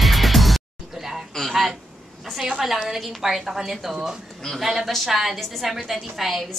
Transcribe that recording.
Pelikula. At masaya ko lang na naging part ako nito. Lalabas siya this December 25.